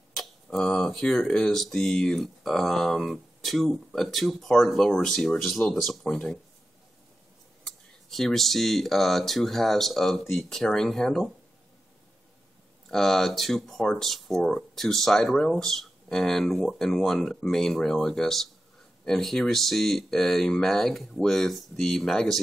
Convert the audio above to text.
Here is the two-part lower receiver, which is a little disappointing. Here we see two halves of the carrying handle, two parts for two side rails, and one main rail, I guess. And here we see a mag with the magazine.